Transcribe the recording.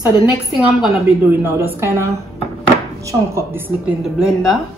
So the next thing I'm gonna be doing now, just kind of chunk up this little in the blender.